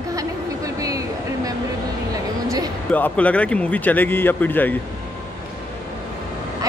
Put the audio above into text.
गाने बिल्कुल भी रिमेम्बरेबल नहीं लगे मुझे। आपको लग रहा है कि मूवी चलेगी या पिट जाएगी?